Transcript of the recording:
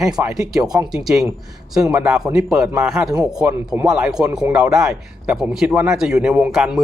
ให้ฝ่ายที่เกี่ยวข้องจริง ๆ ซึ่งบรรดาคนที่เปิดมา 5-6 คน ผมว่าหลายคนคงเดาได้ แต่ผมคิดว่าน่าจะอยู่ในวงการเมือง